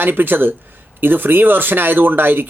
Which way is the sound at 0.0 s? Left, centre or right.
Right.